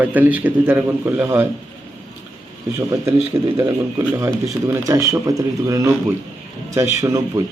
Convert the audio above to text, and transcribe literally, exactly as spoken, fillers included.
পঁয়তাল্লিশকে দুই দ্বারা গুণ করলে হয়, দুশো পঁয়তাল্লিশকে দুই দ্বারা গুণ করলে হয় দুশো দুগুণে চারশো, পঁয়তাল্লিশ দুগুণে নব্বই, চারশো নব্বই।